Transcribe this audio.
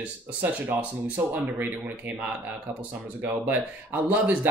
Just such an awesome movie, so underrated when it came out a couple summers ago. But I love his